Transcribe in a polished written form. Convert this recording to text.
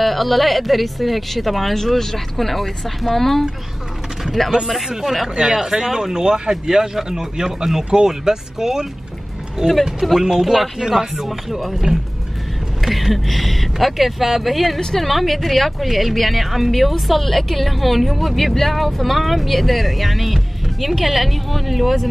الله لا يقدر يصير هيك شيء. طبعا جوج رح تكون قوي، صح ماما؟ لا ماما رح نكون أقوياء. يعني تخيلوا انه واحد ياجا انه كول، بس كول والموضوع كثير محلول. مخلوقه. Okay، فهي المشكلة ما عم يقدر ياكل يا قلبي، يعني عم بيوصل الأكل لهون هو بيبلعه، فما عم يقدر، يعني يمكن لاني هون اللوز.